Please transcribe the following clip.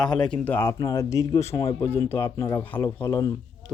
তাহলে কিন্তু আপনারা দীর্ঘ সময় পর্যন্ত আপনারা ভালো ফলন।